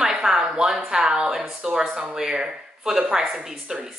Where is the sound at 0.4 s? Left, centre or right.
Right.